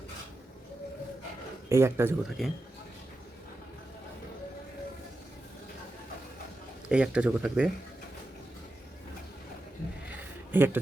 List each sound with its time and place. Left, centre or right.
1.7 s speech: centre
6.8 s speech: centre
10.1 s a sound: centre